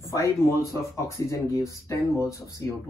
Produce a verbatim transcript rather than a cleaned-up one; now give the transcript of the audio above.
five moles of oxygen gives ten moles of C O two.